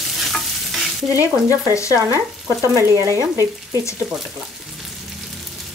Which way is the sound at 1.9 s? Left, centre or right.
Right.